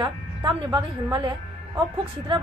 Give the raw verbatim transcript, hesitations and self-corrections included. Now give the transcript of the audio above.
Tamni bagui hinmale o khuk sitra.